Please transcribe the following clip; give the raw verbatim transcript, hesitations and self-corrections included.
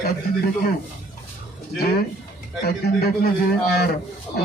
একদিন দেখলো যে একদিন দেখলো যে আর।